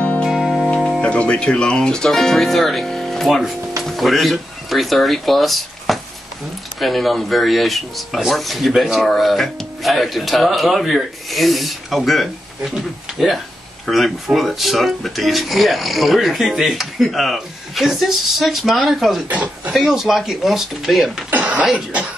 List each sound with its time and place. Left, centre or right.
0.0 s music: left
0.3 s music: centre
1.0 s speech: left; by 19.2 s centre
19.2 s speech: right
19.7 s speech: centre
21.3 s throat clearing: right